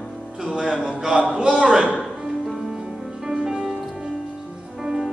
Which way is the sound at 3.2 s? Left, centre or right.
Centre.